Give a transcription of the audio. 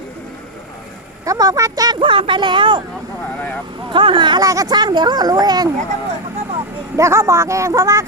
ก็บอกว่าแจ้งความไปแล้ว ข้อหาอะไรครับ ข้อหาอะไรก็ช่างเดี๋ยวเขารู้เอง เดี๋ยวตำรวจเขาก็บอกเอง เดี๋ยวเขาบอกเองเพราะว่า